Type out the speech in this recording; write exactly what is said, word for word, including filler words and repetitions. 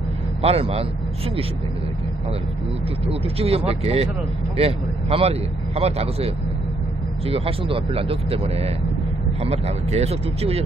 바늘만 숨기시면 됩니다. 이렇게 바늘을 쭉쭉 쭉쭉 집으면 이렇게. 예, 한 마리 한 마리 다 그세요. 지금 활성도가 별로 안 좋기 때문에 한 마리 다 계속 쭉 집으.